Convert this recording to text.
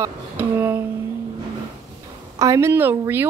I'm in the real